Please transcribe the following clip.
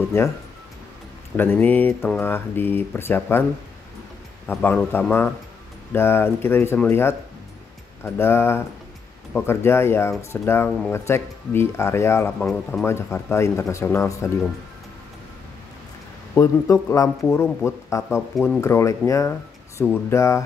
Dan ini tengah dipersiapkan lapangan utama, dan kita bisa melihat ada pekerja yang sedang mengecek di area lapangan utama Jakarta International Stadium. Untuk lampu rumput ataupun groleknya sudah